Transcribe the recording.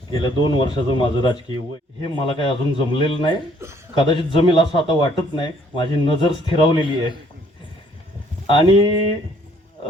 गेल्या 2 वर्षाचं माझं राजकीय वय हे मला काय अजून जमलेलं नाही, कदाचित जमेल असं आता वाटत नाही. माझी नजर स्थिरावलेली आहे आणि.